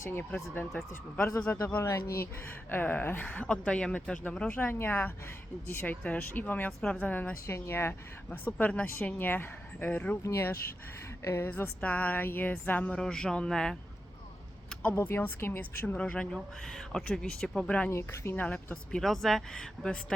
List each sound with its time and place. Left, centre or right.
0.0 s speech: left
1.2 s speech: left
2.2 s speech: left
7.4 s speech: left
10.2 s speech: left; by 13.7 s centre
15.0 s speech: left
16.0 s speech: centre
17.9 s speech: left
18.3 s speech: centre